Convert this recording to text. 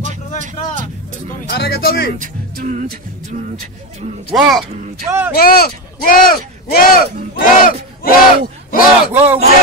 Arranca, Tommy. Wow. Wow, wow, wow, wow, wow, wow, wow.